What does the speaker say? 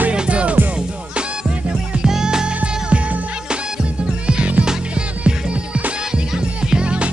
Real dough.